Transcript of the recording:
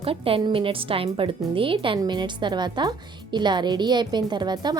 ఒక 10 minutes time పడుతుంది. 10 minutes తర్వాత ఇలా రెడీ అయిపోయిన తర్వాత.